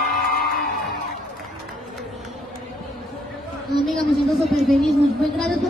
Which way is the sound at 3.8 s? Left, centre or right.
Centre.